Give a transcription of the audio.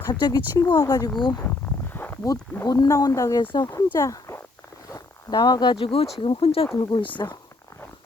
갑자기 친구 와가지고 못 나온다고 해서 혼자 나와가지고 지금 혼자 돌고 있어.